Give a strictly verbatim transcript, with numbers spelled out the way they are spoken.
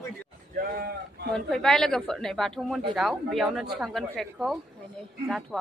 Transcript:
मोनफैबाय लोगोफोर नै बाथौ मन्दिराव, बेयावनो थिखांगोन फ्लेगखौ। नै जाथ'वा।